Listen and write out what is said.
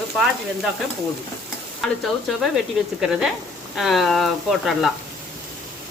பாதி வெந்தாக்க போதும். 4 சவுச்சவை வெட்டி வச்சுக்கிறத போட்டுடலாம்.